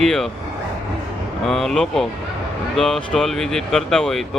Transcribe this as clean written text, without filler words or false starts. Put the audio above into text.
લોકો જો stall visit કરતા હોય તો.